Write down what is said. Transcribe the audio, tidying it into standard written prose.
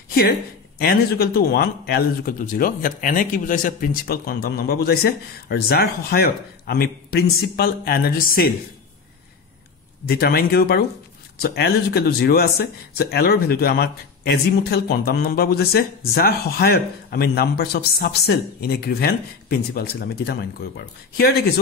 Here n is equal to 1, L is equal to 0. ইয়াত এনে কি বুজাইছে? Principal quantum number বুজাইছে আৰু যাৰ সহায়ত আমি principal energy cell determine কৰিব পাৰোঁ। So L is equal to 0 আছে। চ' এলৰ ভেলুটোৱে আমাক এজিমুথেল কোৱাণ্টাম নম্বৰ বুজাইছে, যাৰ সহায়ত আমি numbers of subshell in a given principal shell আমি ডিটাৰমাইন কৰিব পাৰোঁ। হিয়াৰ দেখিছোঁ।